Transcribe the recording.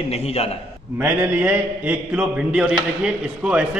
नहीं जाना है। मैंने ली है 1 किलो भिंडी और ये देखिए इसको ऐसे।